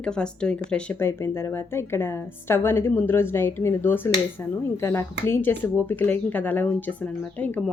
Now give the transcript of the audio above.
ఇంకా ఫస్ట్ ఇంకా fresh up అయిపోయిన తర్వాత ఇక్కడ స్టవ్ అనేది ముందు రోజు నైట్ నేను దోశలు వేసాను. ఇంకా నాకు క్లీన్ చేసే ఓపిక లేక ఇంకా అది అలా ఉంచేసాను అనమాట. ఇంకా.